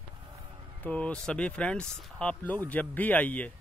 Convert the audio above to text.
तो सभी फ्रेंड्स, आप लोग जब भी आइए।